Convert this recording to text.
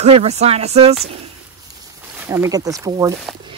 Clear my sinuses. Let me get this board.